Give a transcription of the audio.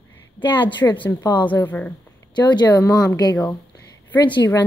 Dad trips and falls over. Jojo and Mom giggle. Frenchie runs.